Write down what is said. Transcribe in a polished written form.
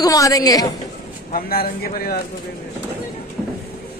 घुमा देंगे। हम नारंगी परिवार को भी।